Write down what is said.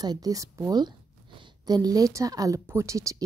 Inside this bowl, then later I'll put it.